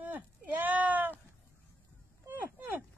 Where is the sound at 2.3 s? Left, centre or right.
Right.